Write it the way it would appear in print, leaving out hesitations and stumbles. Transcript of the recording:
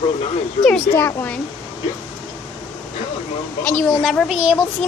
There's that one. And you will never be able to see.